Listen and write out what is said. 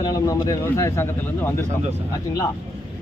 நமது விவசாய சங்கத்திலிருந்து வந்திருக்கோம் ஆச்சுங்களா.